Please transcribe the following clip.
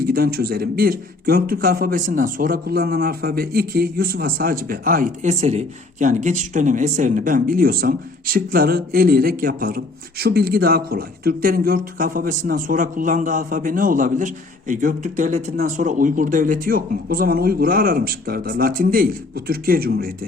Bilgiden çözerim. 1. Göktürk alfabesinden sonra kullanılan alfabe. 2. Yusuf Has Hacib'e ait eseri, yani geçiş dönemi eserini ben biliyorsam şıkları eleyerek yaparım. Şu bilgi daha kolay. Türklerin Göktürk alfabesinden sonra kullandığı alfabe ne olabilir? Göktürk Devleti'nden sonra Uygur Devleti yok mu? O zaman Uygur'u ararım şıklarda. Latin değil. Bu Türkiye Cumhuriyeti.